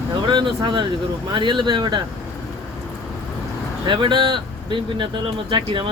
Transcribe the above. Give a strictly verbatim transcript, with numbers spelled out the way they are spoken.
এবারে না সাদা করবো মারিয়ে বেটা। হ্যাঁ বেটা, বিএনপি নেতা হলো আমার জাকির।